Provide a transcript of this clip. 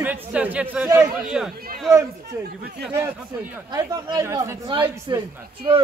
Willst du das jetzt kontrollieren? 15, 14, einfach reinmachen, 13, 12.